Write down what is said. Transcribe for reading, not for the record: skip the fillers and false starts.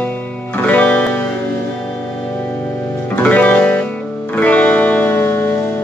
(no speech)